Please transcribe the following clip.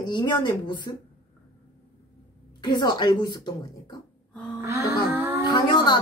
이면의 모습? 그래서 알고 있었던 거 아닐까? 약간 당연하다.